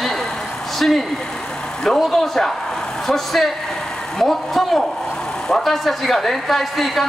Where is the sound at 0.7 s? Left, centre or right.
Centre.